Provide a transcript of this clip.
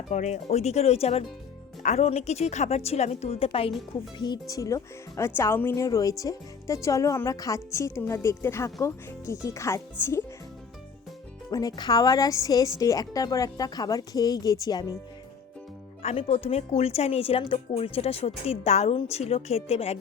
তারপরে ওইদিকে রয়েছে আবার আরও অনেক কিছুই খাবার ছিল, আমি তুলতে পারিনি, খুব ভিড় ছিল। আবার চাউমিনও রয়েছে। তো চলো আমরা খাচ্ছি, তোমরা দেখতে থাকো কি কি খাচ্ছি। মানে খাওয়ার আর শেষ নেই, একটার পর একটা খাবার খেয়েই গেছি আমি। আমি প্রথমে কুলচা নিয়েছিলাম, তো কুলচাটা সত্যি দারুণ ছিল খেতে।